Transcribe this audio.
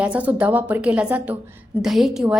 याचा सुद्धा वापर केला जातो. दही किंवा.